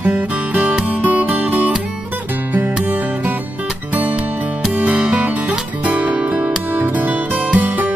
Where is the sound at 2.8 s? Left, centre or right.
Right.